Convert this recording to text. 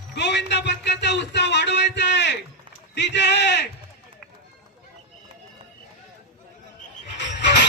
गोविंदा पथकाचा उत्साह वाढवायचा आहे. डीजे.